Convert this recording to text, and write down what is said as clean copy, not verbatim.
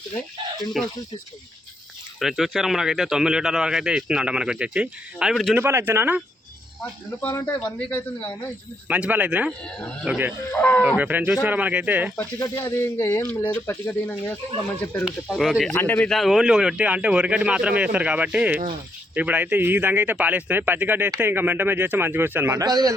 పిండుకొని చూసి తీసుకోండి. ఫ్రెండ్స్ చూసారా, మనకైతే 9 లీటర్ల వరకు అయితే ఇస్తుందంట మనకు వచ్చేసి. అది ఇప్పుడు జున్ను పాలు అవుతున్నా? జున్ను పాలంటే వన్ వీక్ అవుతుంది కానీ ఇంచుమించు. మంచి పాలు అవుతున్నా. Okay okay friends, చూసినారా మనకైతే. పచ్చిగడ్డి అది ఇంకా ఏం లేదు. పచ్చిగడ్డి ఇంకా వేస్తే ఇంకా మంచిగా పెరుగుతాయి. ఓకే, అంటే మీ ఓన్లీ ఒకటి అంటే ఒరిగడ్డి మాత్రమే వేస్తారు కాబట్టి ఇప్పుడు అయితే ఈ విధంగా అయితే పాలు ఇస్తున్నాయి. పచ్చిగడ్డి వేస్తే ఇంకా మెంటమే చేస్తే మంచిగా వస్తుంది అనమాట. 10.